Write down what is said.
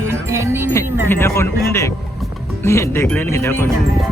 เห็นนิ่งๆ เห็นแต่คนอุ้มเด็ก ไม่เห็นเด็กเล่นเห็นแต่คนอุ้ม